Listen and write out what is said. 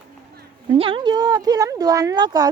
ยังอยู่พี่ลำดวนแล้วก็